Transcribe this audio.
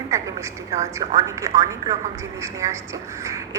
তাকে মিষ্টি খাওয়াচ্ছে। অনেকে অনেক রকম জিনিস নিয়ে আসছে।